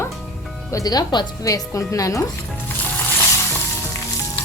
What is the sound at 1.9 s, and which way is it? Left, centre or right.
Speech, left.